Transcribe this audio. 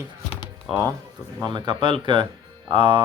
O, tu mamy kapelkę, a